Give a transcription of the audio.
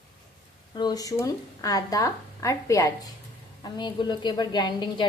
রসুন, আদা আর পেঁয়াজ। আমি এগুলোকে এবার গ্রাইন্ডিং জারে।